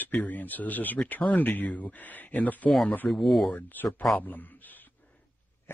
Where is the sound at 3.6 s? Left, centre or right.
Left.